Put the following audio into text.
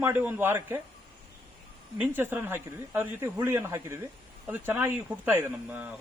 ಮಾಡಿ ಒಂದು ವಾರಕ್ಕೆ ಮಿಂಚ್ ಹೆಸರನ್ನು ಹಾಕಿದ್ವಿ, ಅದ್ರ ಜೊತೆ ಹುಳಿಯನ್ನು ಹಾಕಿದ್ವಿ. ಅದು ಚೆನ್ನಾಗಿ ಹುಟ್ಟುತ್ತಾ ಇದೆ ನಮ್ಮ.